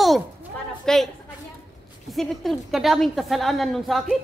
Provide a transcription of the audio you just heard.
Kay isipin ito, kadaming kasalanan nun sa akin.